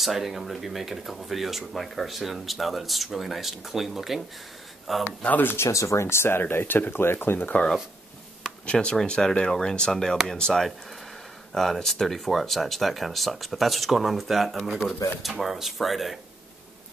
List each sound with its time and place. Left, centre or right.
0.0 s speech: centre
5.6 s speech: left
6.5 s speech: left
7.3 s speech: left
8.6 s speech: left; by 16.2 s centre